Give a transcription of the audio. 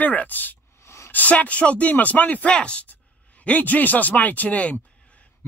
Spirits, sexual demons manifest in Jesus' mighty name.